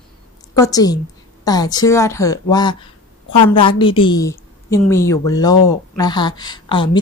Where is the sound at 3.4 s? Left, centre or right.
Centre.